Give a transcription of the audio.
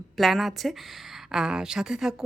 Plan আছে। সাথে থাকুন।